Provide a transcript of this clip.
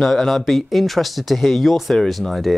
And I'd be interested to hear your theories and ideas.